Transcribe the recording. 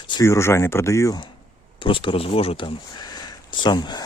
Свій урожай не продаю, просто розвожу там. Сам.